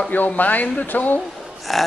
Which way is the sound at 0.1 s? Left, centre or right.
Left.